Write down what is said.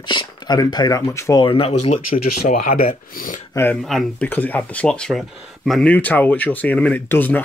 I didn't pay that much for, and that was literally just so I had it, and because it had the slots for it. My new tower, which you'll see in a minute, does not